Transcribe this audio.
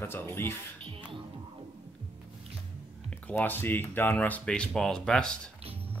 That's a leaf. Glossy Donruss Baseball's Best.